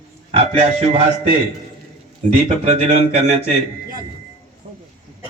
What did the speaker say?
आपल्या शुभ हस्ते दीप प्रज्वलन करण्याचे.